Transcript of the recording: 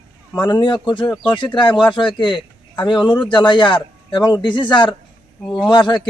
মাননীয় কৌশিক রায় মহাশয়কে আমি অনুরোধ জানাই আর এবং ডিসি স্যার মহাশয়কে।